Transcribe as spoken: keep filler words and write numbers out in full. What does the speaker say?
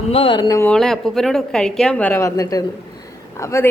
അമ്മ പറഞ്ഞു, മോളെ അപ്പൂപ്പനോട് കഴിക്കാൻ പറ വന്നിട്ടെന്ന്. അപ്പോൾ.